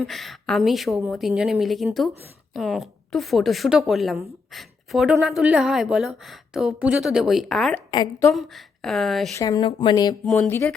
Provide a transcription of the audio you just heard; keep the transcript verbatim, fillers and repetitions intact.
আমি, সৌম্য তিনজনে মিলে কিন্তু একটু ফটোশ্যুটও করলাম। ফটো না তুললে হয় বলো? তো পুজো তো দেবোই। আর একদম শ্যামনগর মানে মন্দিরের।